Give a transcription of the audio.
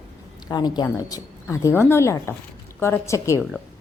കാണിക്കാമെന്ന് വെച്ചു. അധികമൊന്നുമില്ല കേട്ടോ, കുറച്ചൊക്കെ ഉള്ളൂ.